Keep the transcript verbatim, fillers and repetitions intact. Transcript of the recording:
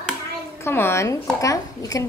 Come on, Kuka, you can.